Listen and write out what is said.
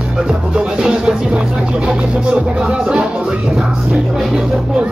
A double dose. Большое спасибо. Итак, чуть потише музыку, пожалуйста. Чуть потише музыку.